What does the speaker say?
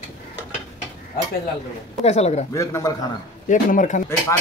अब कैसा लग रहा है? कैसा लग रहा है? एक नंबर खाना। एक नंबर खाना।